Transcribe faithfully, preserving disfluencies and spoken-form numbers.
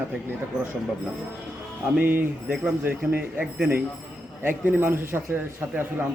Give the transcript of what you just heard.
থাকলে এটা করা সম্ভব না। আমি দেখলাম যে এখানে একদিনেই একদিনই মানুষের সাথে সাথে আসলে।